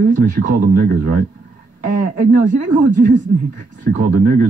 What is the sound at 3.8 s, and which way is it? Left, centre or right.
Speech, right.